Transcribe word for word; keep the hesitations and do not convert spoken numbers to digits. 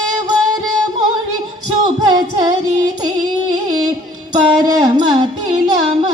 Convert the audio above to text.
വരമൊഴി ശുഭചരിതേ പരമതിലമ.